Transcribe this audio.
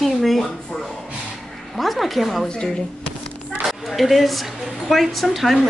Teammate. Why is my camera always dirty? It is quite some time